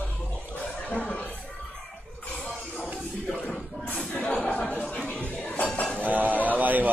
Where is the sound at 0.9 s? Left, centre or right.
Left.